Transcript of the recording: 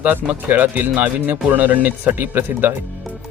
स्पर्धात्मक खेळातील नाविन्यपूर्ण रणनीतीसाठी प्रसिद्ध आहे.